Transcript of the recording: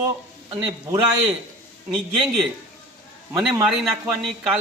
અને ભૂરાએની ગેંગે મને મારી નાખવાની કાલે.